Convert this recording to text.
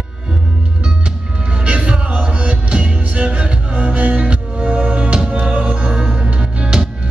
If all good things ever come and go.